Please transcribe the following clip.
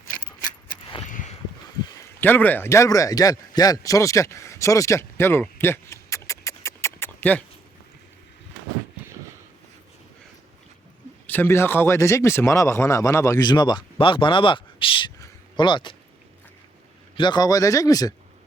Gel buraya, gel buraya, gel, gel. Soros gel. Soros gel. Gel oğlum, gel. Gel. Sen bir daha kavga edecek misin? Bana bak, bana, bana bak, yüzüme bak. Bak, bana bak. Şşş. Polat. Bir daha kavga edecek misin?